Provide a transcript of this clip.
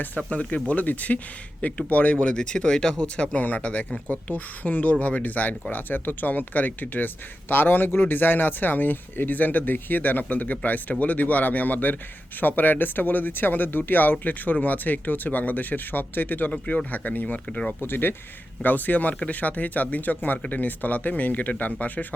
আপনাদেরকে বলে দিচ্ছি, একটু পরেই বলে দিচ্ছি। তো এটা হচ্ছে আপনার ওনাটা, দেখেন কত সুন্দরভাবে ডিজাইন করা আছে, এত চমৎকার একটি ড্রেস। তো আরও অনেকগুলো ডিজাইন আছে, আমি এই ডিজাইনটা দেখিয়ে দেন আপনাদেরকে প্রাইসটা বলে দিব। আর আমি আমাদের শপের অ্যাড্রেসটা বলে দিচ্ছি। আমাদের দুটি আউটলেট শোরুম আছে, একটি হচ্ছে বাংলাদেশের সবচাইতে জনপ্রিয় ঢাকা নিউ মার্কেটের অপোজিটে গাউসিয়া মার্কেটের সাথেই চাঁদনি চক মার্কেটের নিচতলাতে মেইন গেটের ডান পাশে।